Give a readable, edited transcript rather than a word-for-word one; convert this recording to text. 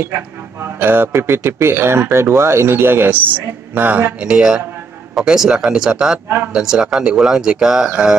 PPTP MP2 ini dia guys. Nah, ini ya. Oke, silahkan dicatat dan silahkan diulang jika